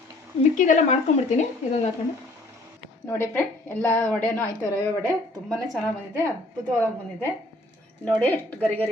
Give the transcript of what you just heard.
ಮಿಕ್ಕಿದೆಲ್ಲ ಮಾಡ್ಕೊಂಬಿಡ್ತೀನಿ ಇದೊಂದು ಹಾಕೊಂಡು. ನೋಡಿ ಫ್ರೆಂಡ್, ಎಲ್ಲ ವಡೆನೂ ಆಯಿತು. ರವೆ ವಡೆ ತುಂಬಾ ಚೆನ್ನಾಗಿ ಬಂದಿದೆ, ಅದ್ಭುತವಾಗಿ ಬಂದಿದೆ. ನೋಡಿ ಎಷ್ಟು ಗರಿ ಗರಿ.